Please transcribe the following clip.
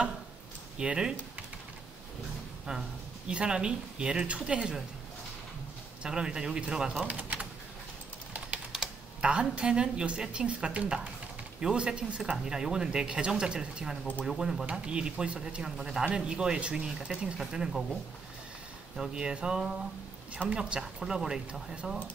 얘를 이 사람이 얘를 초대해줘야 돼. 자, 그럼 일단 여기 들어가서 나한테는 요 settings가 뜬다. 요 settings가 아니라 요거는 내 계정 자체를 세팅하는 거고, 요거는 뭐다? 이 repository 세팅하는 건데 나는 이거의 주인이니까 settings가 뜨는 거고, 여기에서 협력자 collaborator 해서.